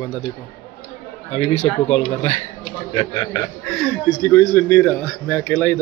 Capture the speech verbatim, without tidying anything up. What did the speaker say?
बंदा देखो, अभी भी सबको कॉल कर रहा है, इसकी कोई सुन नहीं रहा, मैं अकेला ही।